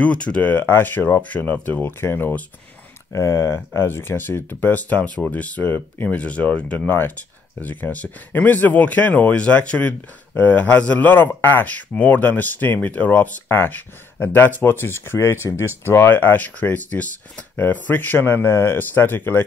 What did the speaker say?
Due to the ash eruption of the volcanoes. As you can see, the best times for these images are in the night, as you can see. It means the volcano is actually has a lot of ash, more than steam. It erupts ash, and that's what is creating this dry ash creates this friction and static.